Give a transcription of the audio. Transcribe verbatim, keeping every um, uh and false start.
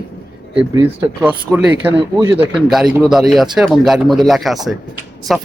এই ব্রিজটা ক্রস করলে এখানে ওই যে দেখেন গাড়িগুলো দাঁড়িয়ে আছে এবং গাড়ির মধ্যে লেখা আছে।